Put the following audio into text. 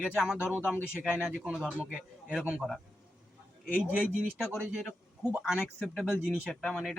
ঠিক আছে, আমার ধর্ম তো আমাকে শেখায় না যে কোনো ধর্মকে এরকম করা। এই যে জিনিসটা করেছে এটা খুব আনঅ্যাকসেপ্টেবল জিনিস একটা, মানে এটা।